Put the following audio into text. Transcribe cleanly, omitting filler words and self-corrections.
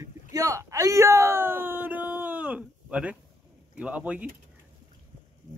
Yo, ayo, aduh. Waduh, iwak apa iki?